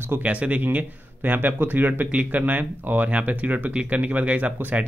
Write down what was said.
को कैसे देखेंगे, तो यहाँ पे आपको 3 डॉट पे क्लिक करना है और यहाँ पे 3 डॉट पे क्लिक करने के बाद गाइस आपको सेटिंग।